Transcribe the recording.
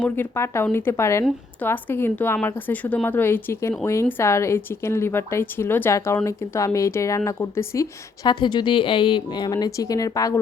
মুরগির পাটাও নিতে পারেন। তো আজকে কিন্তু আমার কাছে শুধুমাত্র এই চিকেন উইংস আর এই চিকেন লিভারটাই ছিল, যার কারণে কিন্তু আমি এইটাই রান্না করতেছি। সাথে যদি এই মানে চিকেনের পাগুলো।